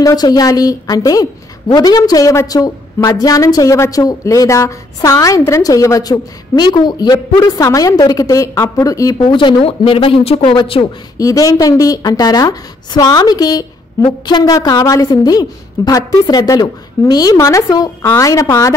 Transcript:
చెయ్యాలి అంటే ఉదయం చేయవచ్చు, మధ్యాహ్నం చేయవచ్చు, లేదా సాయంత్రం చేయవచ్చు. మీకు ఎప్పుడు సమయం దొరికితే అప్పుడు ఈ పూజను నిర్వహించుకోవచ్చు. ఇదేంటండి అంటారా? స్వామికి ముఖ్యంగా కావాల్సింది భక్తి శ్రద్ధలు. మీ మనసు ఆయన పాద